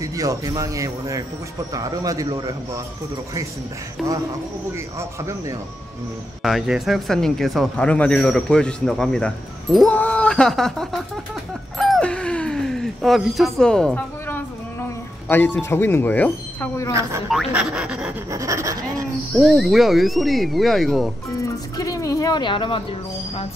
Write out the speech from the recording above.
드디어 대망의 오늘 보고 싶었던 아르마딜로를 한번 보도록 하겠습니다. 아, 악어거북이 가볍네요. 아, 이제 사육사님께서 아르마딜로를 보여주신다고 합니다. 우와! 아, 미쳤어. 자고 일어나서 몽롱이야. 아, 얘 지금 자고 있는 거예요? 자고 일어났어요. 오, 뭐야, 왜 소리 뭐야 이거? Screaming hairy armadillo라는.